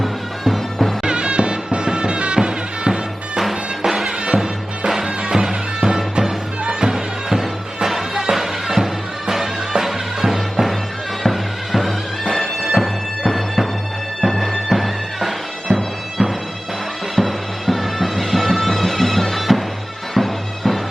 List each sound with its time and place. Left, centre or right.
0.0 s music: centre
1.0 s music: right
3.5 s music: centre
6.9 s music: centre
20.1 s bagpipes: centre